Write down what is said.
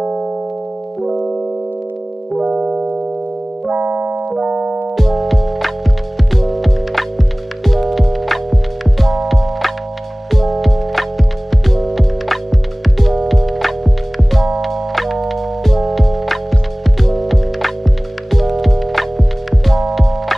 (no speech)